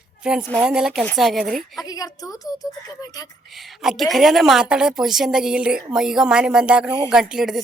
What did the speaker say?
Friends, ಮನೆಯೆಲ್ಲ ಕೆಲಸ ಆಗ್ಯದ್ರಿ. ಅಕ್ಕಿ ಖರೆ ಅಂದ್ರೆ ಮಾತಾಡೋ ಪೊಸಿಷನ್ದಾಗ ಇಲ್ರಿ. ಈಗ ಮನೆ ಬಂದಾಗ ನಾವು ಗಂಟ್ಲು ಹಿಡ್ದಿತ್ತು.